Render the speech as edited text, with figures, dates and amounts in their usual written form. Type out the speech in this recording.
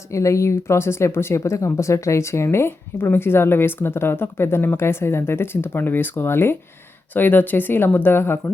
ఇలా ఈ ప్రాసెస్లో ఎప్పుడు చేయకపోతే కంపల్సరీ ట్రై చేయండి. ఇప్పుడు మిక్సీ జార్లో వేసుకున్న తర్వాత ఒక పెద్ద నిమ్మకాయ సైజ్ అంత అయితే చింతపండు వేసుకోవాలి. సో ఇది వచ్చేసి ఇలా ముద్దగా కాకుండా.